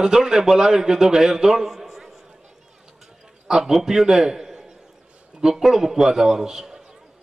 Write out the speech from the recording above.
અર્જુનને બોલાવીને કીધું કે હે અર્જુન, આ ગોપીઓને ગોકુળ મૂકવા જવાનું છે.